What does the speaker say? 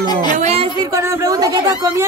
Le voy a decir cuando me pregunte qué estás comiendo.